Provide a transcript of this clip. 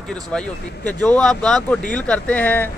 की रुसवाई होती है कि जो आप गाहक को डील करते हैं।